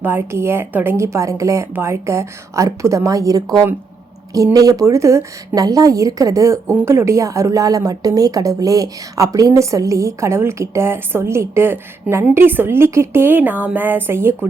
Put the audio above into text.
வாழ்க்கையை தொடங்கி பாருங்களேன், வாழ்க்கை அற்புதமாக இருக்கும். இன்னைய பொழுது நல்லா இருக்கிறது உங்களுடைய அருளால் மட்டுமே கடவுளே அப்படின்னு சொல்லி கடவுள்கிட்ட சொல்லிட்டு நன்றி சொல்லிக்கிட்டே நாம் செய்யக்கூடிய.